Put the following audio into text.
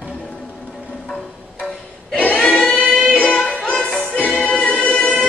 Eira facer.